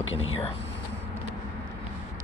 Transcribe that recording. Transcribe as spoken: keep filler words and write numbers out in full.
In here.